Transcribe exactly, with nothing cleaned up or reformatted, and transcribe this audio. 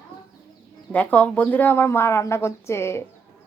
দেখো বন্ধুরা, আমার মা রান্না করছে।